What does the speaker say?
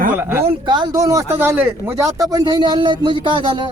काल 2 वाजता झाले, म्हणजे आता पण त्यांनी आले नाहीत, म्हणजे काय झालं?